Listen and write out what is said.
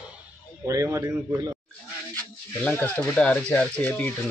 உடைய மாட்டேங்குது கோயிலும். எல்லாம் கஷ்டப்பட்டு அரைச்சி அரைச்சி ஏற்றிக்கிட்டு.